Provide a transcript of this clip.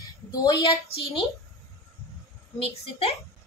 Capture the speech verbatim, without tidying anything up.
দই আর চিনি মিক্সিতে।